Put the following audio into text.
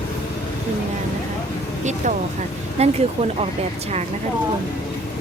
ทีมงานนะคะ พี่ต่อค่ะ นั่นคือคนออกแบบฉากนะคะทุกคน